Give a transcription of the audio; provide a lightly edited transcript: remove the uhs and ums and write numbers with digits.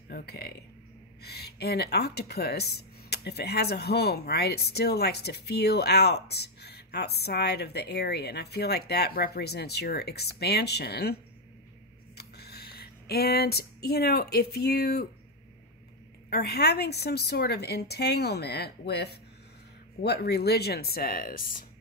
Okay. And an octopus, if it has a home, right, it still likes to feel out outside of the area. And I feel like that represents your expansion. And, you know, if you are having some sort of entanglement with what religion says.